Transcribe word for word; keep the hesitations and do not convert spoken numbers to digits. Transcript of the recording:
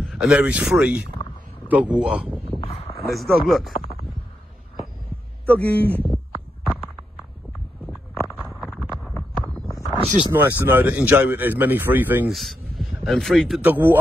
And there is free dog water. And there's a dog, look. Doggy. It's just nice to know that in Jaywick there's many free things. And free dog water.